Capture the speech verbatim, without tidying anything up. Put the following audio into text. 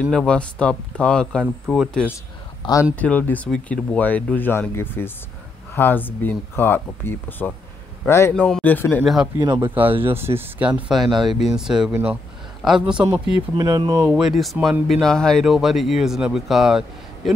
Never stop talk and protest until this wicked boy Dujuan Griffiths has been caught, my people. So right now, I'm definitely happy, you know, because justice can finally be served, you know. As for some people, me don't know where this man been a hide over the years, you know, because you